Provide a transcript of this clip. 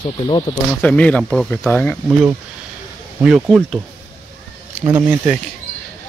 Pelota, pero no se miran porque están muy, muy ocultos. Bueno, mi gente,